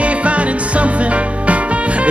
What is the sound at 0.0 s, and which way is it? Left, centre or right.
Music, right.